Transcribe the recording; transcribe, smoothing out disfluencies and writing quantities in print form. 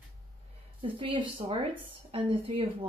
The Three of Swords and the Three of